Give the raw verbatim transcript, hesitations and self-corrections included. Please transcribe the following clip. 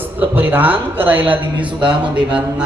वस्त्र परिधान करायला दिली सुदाम देवांना.